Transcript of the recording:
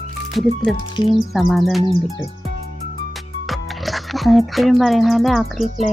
ഒരു തൃപ്തിയും സമാധാനവും കിട്ടും. എപ്പോഴും പറയുന്ന പോലെ ആക്രിൽ ക്ലേ.